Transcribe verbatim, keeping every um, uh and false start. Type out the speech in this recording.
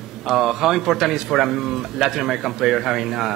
Uh, how important is for a Latin American player having a